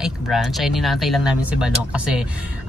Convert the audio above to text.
Branch. Ay, ninantay lang namin si Balong kasi